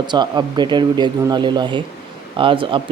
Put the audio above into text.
चा updated video घेऊन आलेलो आहे. आज.